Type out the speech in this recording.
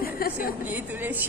J'ai oublié tous les.